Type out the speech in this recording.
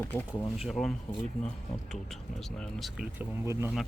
Боку лонжерон видно отут. Не знаю, наскільки вам видно на.